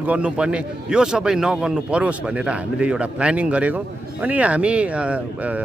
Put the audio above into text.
गर्नुपर्ने, यो सबै नगर्नु परोस् भनेर हामीले एउटा प्लानिङ गरेको। अनि हामी।